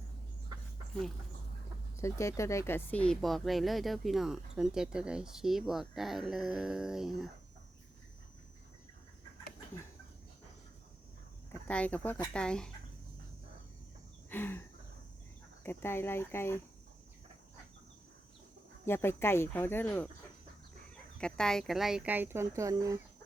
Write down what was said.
นี่ สนใจตัวใดก็สี่บอกได้เลยเด้อพี่น้อง สนใจตัวใดชี้บอกได้เลยนะ นี่ กระต่ายกับพวกกระต่าย กระต่ายไล่ไก่ อย่าไปไก่เขาเด้อลูก กระต่ายกับไล่ไก่ทวนๆอยู่